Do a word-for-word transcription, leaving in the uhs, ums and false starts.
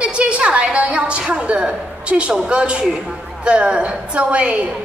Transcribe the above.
那接下来呢，要唱的这首歌曲的这位。